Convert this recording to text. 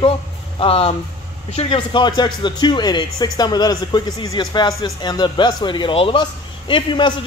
Be sure to give us a call or text to the 2886 number. That is the quickest, easiest, fastest, and the best way to get a hold of us. If you message